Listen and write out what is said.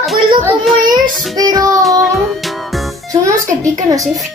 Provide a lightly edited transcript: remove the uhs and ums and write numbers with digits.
Acuerdo cómo es, pero son unos que pican así.